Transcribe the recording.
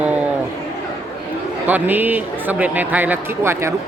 ตอนนี้สำเร็จในไทยแล้วคิดว่าจะรุก